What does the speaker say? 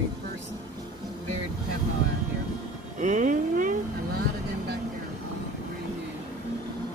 We first buried Pepaw out here. Mm-hmm. A lot of them back there are all brand new.